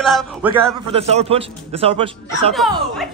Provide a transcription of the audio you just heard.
We're going to have it for the sour punch. The sour punch. The sour punch. No.